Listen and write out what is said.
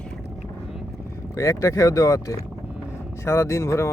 একটা খেয়েও দেওয়াতে সারাদিন ভরে।